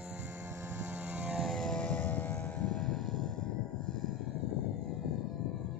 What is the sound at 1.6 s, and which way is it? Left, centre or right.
Vehicle, centre.